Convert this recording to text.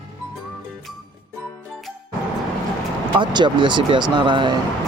आजची आपली रेसिपी असणार आहे.